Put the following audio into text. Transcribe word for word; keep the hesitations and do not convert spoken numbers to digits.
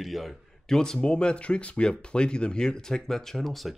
Video. Do you want some more math tricks? We have plenty of them here at the TechMath channel, so